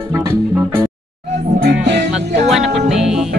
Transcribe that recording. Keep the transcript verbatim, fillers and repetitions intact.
Magtuwa na pud mi.